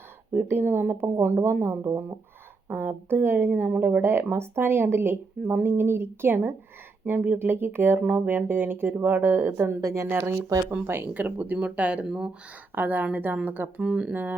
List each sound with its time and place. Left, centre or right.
0.3 s speech: right
3.5 s speech: right
9.8 s speech: right
10.8 s speech: right
11.1 s speech: right
12.0 s speech: centre
12.7 s speech: right
13.8 s speech: centre
14.1 s speech: right